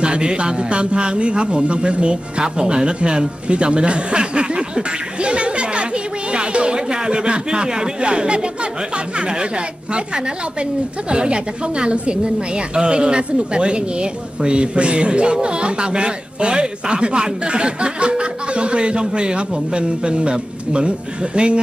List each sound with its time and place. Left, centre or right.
0.0 s speech: right
11.1 s speech: right